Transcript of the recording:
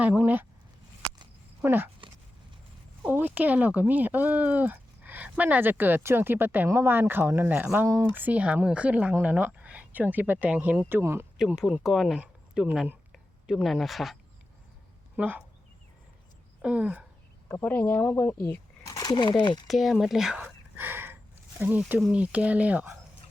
เบิ่งแหน่ พุ้นน่ะ โอ้ย แก่แล้วก็มี เออ มันน่าจะเกิดช่วงที่ป้าแตงมาหว่านข้าวนั่นแหละ หว่าง 4-5 มื้อคืนหลังน่ะเนาะ ช่วงที่ป้าแตงเห็นจุ่มพุ้นก่อนนั่น จุ่มนั่น จุ่มนั่นน่ะค่ะ เนาะ เออ ก็พอได้ย่างมาเบิ่งอีก ที่ไหนได้แก่หมดแล้ว อันนี้จุ่มนี่แก่แล้ว